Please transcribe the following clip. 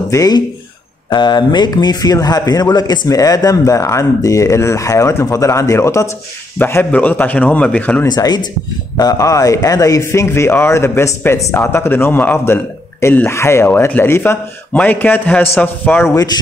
They make me feel happy. هنا بقول لك اسم آدم بقى عندي الحيوانات المفضلة عندي هي القطط، بحب القطط عشان هم بيخلوني سعيد. I think they are the best pets. أعتقد ان هم أفضل الحيوانات الأليفة. My cat has soft fur which.